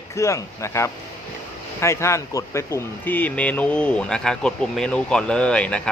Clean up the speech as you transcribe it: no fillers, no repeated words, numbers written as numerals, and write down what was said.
เครื่องนะครับ ให้ท่านกดไปปุ่มที่เมนูนะครับ กดปุ่มเมนูก่อนเลยนะครั